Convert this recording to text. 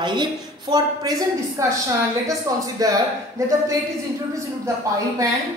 For present discussion, let us consider that the plate is introduced into the pipe and